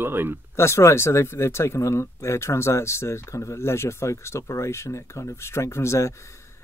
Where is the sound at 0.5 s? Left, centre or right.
Left.